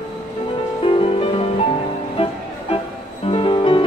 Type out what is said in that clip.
(no speech)